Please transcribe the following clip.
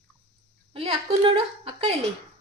ಅಲ್ಲಿ ಅಕ್ಕನ್ ನೋಡು, ಅಕ್ಕ ಎಲ್ಲಿ?